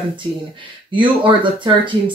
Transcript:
17. You are the 13.